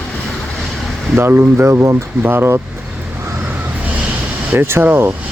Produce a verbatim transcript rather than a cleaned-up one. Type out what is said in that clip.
দারুল উলুম দেওবন্দ, ভারত। এছাড়াও।